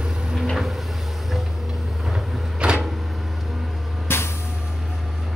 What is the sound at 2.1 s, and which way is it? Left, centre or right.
Vehicle, centre.